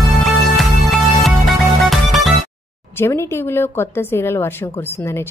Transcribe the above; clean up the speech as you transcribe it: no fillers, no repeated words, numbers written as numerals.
Gemini టీవీలో కొత్త serial వర్షం కురుస్తుందనే.